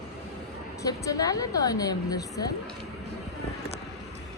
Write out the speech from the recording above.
Kepçelerle de oynayabilirsin.